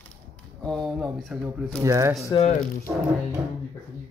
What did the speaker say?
Oh no, mi sa che ho preso. Yes, è giusto. Yugi, perché.